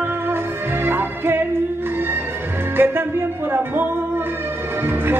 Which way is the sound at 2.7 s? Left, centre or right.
Right.